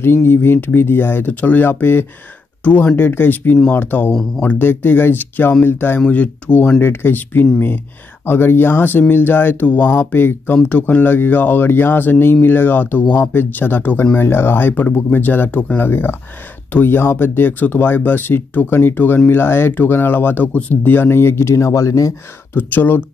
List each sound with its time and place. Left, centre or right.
0.0 s speech: left
5.9 s speech: centre
6.8 s speech: left
22.5 s speech: left